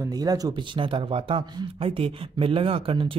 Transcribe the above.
ఇలా చూపించిన తర్వాత అయితే మెల్లగా అక్కడి నుంచి.